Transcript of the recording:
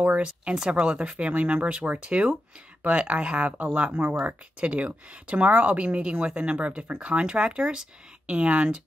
And several other family members were too, but I have a lot more work to do. Tomorrow I'll be meeting with a number of different contractors and